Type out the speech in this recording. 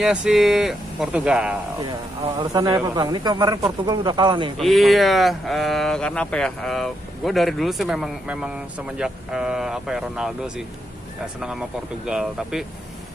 Sih Portugal. Iya, alasannya apa, Bang? Ini kemarin Portugal udah kalah nih, Bang. Iya, karena apa ya? Gue dari dulu sih memang semenjak apa ya, Ronaldo sih senang sama Portugal. Tapi